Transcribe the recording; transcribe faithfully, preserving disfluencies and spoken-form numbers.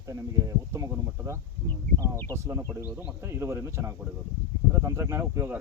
ನಿಮಗೆ ಉತ್ತಮ ಗುಣಮಟ್ಟದ ಆ, ಫಸಲನ್ನು ಪಡೆಯುವುದು ಮತ್ತು ಇಳುವರಿಯನ್ನು ಚೆನ್ನಾಗಿ ಪಡೆಯುವುದು. ಅಂದರೆ ತಂತ್ರಜ್ಞಾನ ಉಪಯೋಗ.